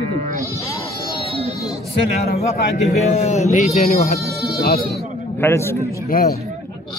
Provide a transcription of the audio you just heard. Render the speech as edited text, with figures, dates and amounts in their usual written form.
السلعة راه باقا عندي فيها اللي ثاني واحد 10 بحال هاد الشكل. آه.